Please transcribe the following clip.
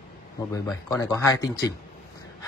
177. Con này có hai tinh chỉnh.